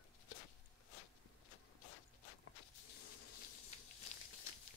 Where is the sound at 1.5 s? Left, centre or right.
Left.